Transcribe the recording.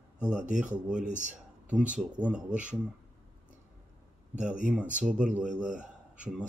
АллахӀ декъал войла иза, Тумсо къонах вара шуна. Дала ийман, собар лойла шуна.